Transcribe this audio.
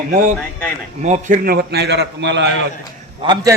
मग फिरणं होत नाही जरा तुम्हाला आमच्या.